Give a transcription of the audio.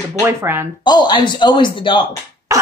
The boyfriend. Oh, I was always the dog.